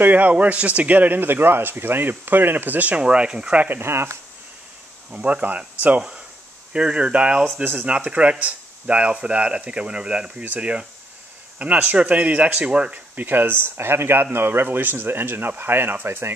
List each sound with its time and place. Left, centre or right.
0.0 s a man's voice: right
3.0 s speech: right
3.5 s a man's voice: right
3.8 s speech: right
5.1 s speech: right
6.7 s speech: centre
13.1 s speech: right